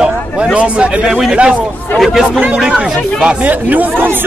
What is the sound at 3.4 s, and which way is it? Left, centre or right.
Speech, right.